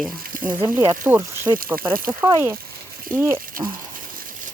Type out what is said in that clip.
Не землі, а торф швидко пересихає і.